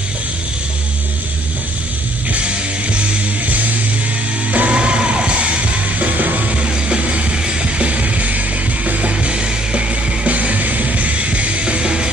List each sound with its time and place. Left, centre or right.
4.5 s music: right
5.9 s music: right
6.5 s music: right